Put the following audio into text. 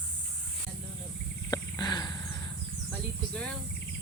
Ano, no? Baliti girl.